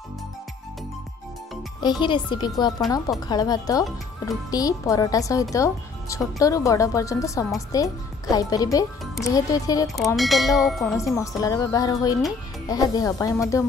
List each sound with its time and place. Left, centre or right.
1.8 s speech: centre
10.1 s speech: centre